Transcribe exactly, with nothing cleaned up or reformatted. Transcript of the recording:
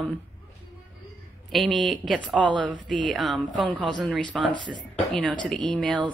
Amy gets all of the um, phone calls and responses, you know, to the emails.